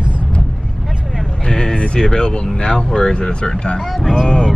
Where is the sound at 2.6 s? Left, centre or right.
Left.